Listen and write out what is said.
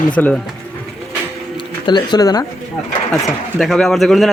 চলে যান তাহলে, চলে যান। আচ্ছা, দেখাবে আবার যে কোনো দিন।